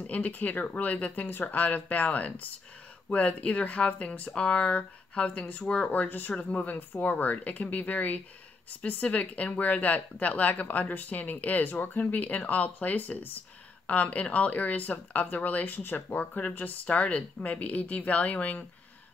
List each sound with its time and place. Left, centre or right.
0.0 s speech: left
5.9 s speech: left